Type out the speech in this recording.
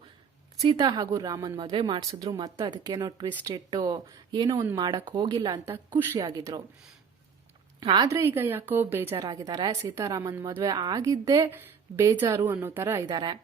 ಸೀತಾ ಹಾಗೂ ರಾಮನ್ ಮದುವೆ ಮಾಡಿಸಿದ್ರು ಮತ್ತು ಅದಕ್ಕೇನೋ ಟ್ವಿಸ್ಟ್ ಇಟ್ಟು ಏನೋ ಒಂದು ಮಾಡಕ್ ಹೋಗಿಲ್ಲ ಅಂತ ಖುಷಿಯಾಗಿದ್ರು. ಆದ್ರೆ ಈಗ ಯಾಕೋ ಬೇಜಾರಾಗಿದ್ದಾರೆ. ಸೀತಾರಾಮನ್ ಮದುವೆ ಆಗಿದ್ದೇ ಬೇಜಾರು ಅನ್ನೋ ತರ ಇದ್ದಾರೆ.